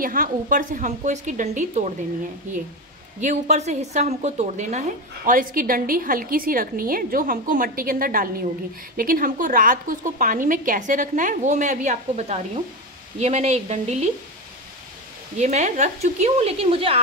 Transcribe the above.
यहाँ ऊपर से हमको इसकी डंडी तोड़ देनी है, ये ऊपर से हिस्सा हमको तोड़ देना है और इसकी डंडी हल्की सी रखनी है जो हमको मट्टी के अंदर डालनी होगी। लेकिन हमको रात को इसको पानी में कैसे रखना है वो मैं अभी आपको बता रही हूँ। ये मैंने एक डंडी ली, ये मैं रख चुकी हूँ, लेकिन मुझे